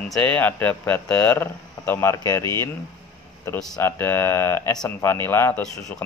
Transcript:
C ada butter atau margarin, terus ada esen vanila atau susu.